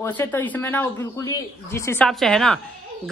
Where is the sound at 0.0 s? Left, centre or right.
Centre.